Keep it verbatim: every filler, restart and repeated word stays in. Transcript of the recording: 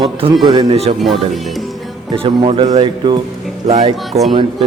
সমর্থন করেন এসব মডেলদের। এসব মডেলরা একটু লাইক কমেন্ট।